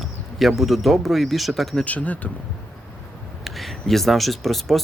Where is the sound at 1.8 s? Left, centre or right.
Left.